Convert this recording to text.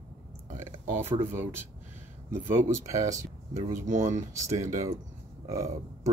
I offered a vote. The vote was passed. There was one standout.